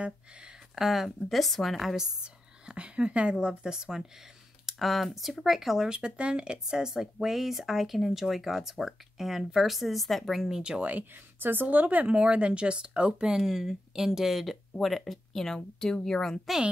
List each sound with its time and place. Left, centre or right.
0.7 s speech: centre
2.2 s speech: centre
4.6 s speech: centre
5.9 s speech: centre
10.5 s speech: centre
10.8 s speech: right; by 16.3 s centre